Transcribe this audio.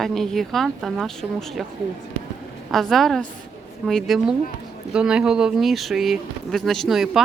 Гігант на нашому шляху. А зараз ми йдемо до найголовнішої визначної.